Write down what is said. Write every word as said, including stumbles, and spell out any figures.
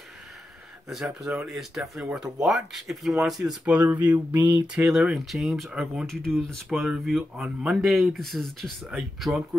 This episode is definitely worth a watch. If you want to see the spoiler review, me, Taylor, and James are going to do the spoiler review on Monday. This is just a drunk